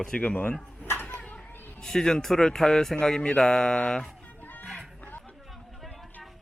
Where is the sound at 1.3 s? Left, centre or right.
Centre.